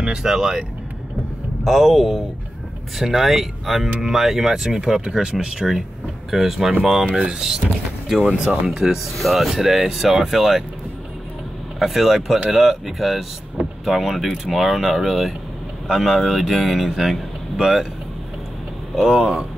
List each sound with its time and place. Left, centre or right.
0.0 s speech: centre
6.3 s speech: centre
8.3 s speech: right
9.2 s speech: centre
11.8 s speech: centre
18.9 s speech: centre